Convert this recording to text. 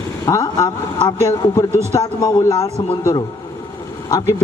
हाँ, आपके ऊपर दुष्ट आत्मा वो लाल समुद्र हो, आपकी।